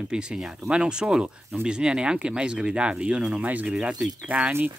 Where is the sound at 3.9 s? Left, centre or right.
Centre.